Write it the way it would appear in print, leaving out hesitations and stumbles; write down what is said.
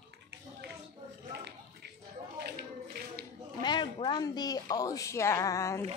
Mergrande Ocean.